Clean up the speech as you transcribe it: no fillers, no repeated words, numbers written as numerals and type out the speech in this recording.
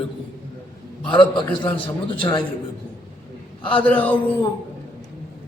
ಭಾರತ್ ಪಾಕಿಸ್ತಾನ ಸಂಬಂಧ ಚೆನ್ನಾಗಿರಬೇಕು. ಆದರೆ ಅವರು.